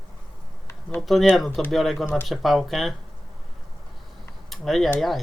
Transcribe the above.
No to nie, no to biorę go na przepałkę. Ajajaj.